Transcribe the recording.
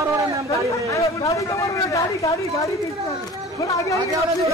गाड़ी गाड़ी गाड़ी गाड़ी थोड़ा आगे आगे।